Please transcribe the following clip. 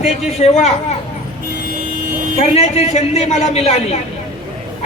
जनतेची सेवा करण्याची संधी मला मिळाली.